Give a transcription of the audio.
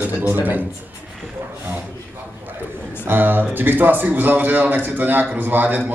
To bylo dobrý. No. Tím bych to asi uzavřel, nechci to nějak rozvádět.